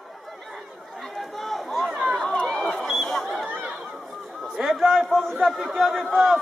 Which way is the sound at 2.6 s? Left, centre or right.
Centre.